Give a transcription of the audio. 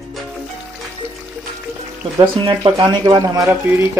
तो 10 मिनट पकाने के बाद हमारा प्यूरी।